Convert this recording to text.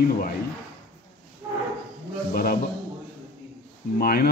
Y बराबर minus.